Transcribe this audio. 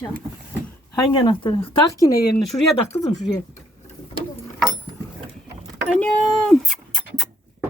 Hangi anahtarı? Tak yine yerine. Şuraya tak kızım, şuraya. Anam.